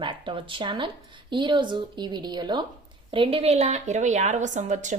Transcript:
Back to our channel. ఈరోజు ఈ వీడియోలో 2026వ సంవత్సరం.